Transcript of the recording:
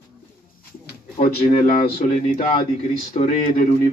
Oggi nella solennità di Cristo Re dell'Universo.